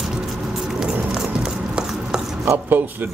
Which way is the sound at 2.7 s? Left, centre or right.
Right.